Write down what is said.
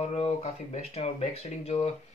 और काफ़ी बेस्ट है। और बैक सीडिंग जो